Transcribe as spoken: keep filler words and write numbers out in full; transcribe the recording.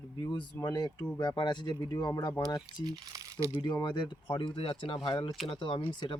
Views মানে একটু ব্যাপার আছে যে ভিডিও আমরা বানাচ্ছি, তো ভিডিও আমাদের ফর ইউতে যাচ্ছে না, ভাইরাল হচ্ছে না, তো আমি সেটা।